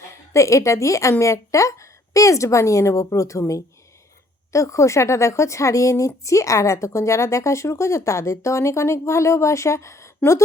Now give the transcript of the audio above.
তো এটা দিয়ে আমি একটা পেস্ট বানিয়ে নেব প্রথমেই। তো খোসাটা দেখো ছাড়িয়ে নিচ্ছি। আর এতক্ষণ যারা দেখা শুরু করেছে তাদের তো অনেক অনেক ভালোবাসা। নতুন।